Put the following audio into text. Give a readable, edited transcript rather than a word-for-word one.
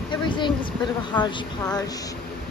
Everything is a bit of a hodgepodge.